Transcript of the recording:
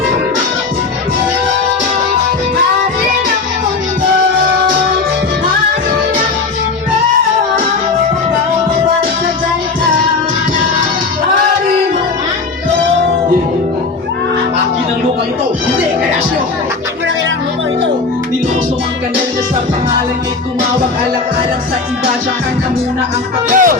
Hari ng mundo, hari ng mundo, ikaw ba sa bintana? Hari ng mundo. Yeah. Akin ang lupa ito, hindi kay Asyo. Niluso ang kanal na sa pangalan niya'y tumawag alang-alang sa iba, siya ka na muna ang.